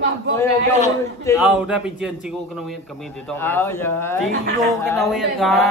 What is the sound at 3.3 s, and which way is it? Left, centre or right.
A man's voice, centre.